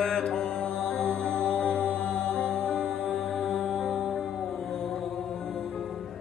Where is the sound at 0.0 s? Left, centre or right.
Centre.